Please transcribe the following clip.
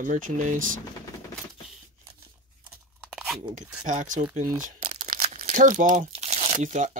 Merchandise. We'll get the packs opened. Curveball! You thought.